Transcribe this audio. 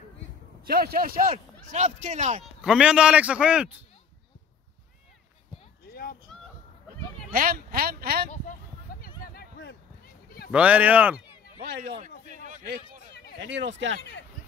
Kör, kör, kör! Snabbt killar! Kom igen då Alex och skjut! Hem, hem, hem! Bra Elian! Bra Elian! Snyggt! Den är din Oskar.